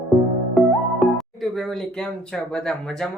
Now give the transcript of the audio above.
YouTube family, કેમ છે બધા? મજામાં?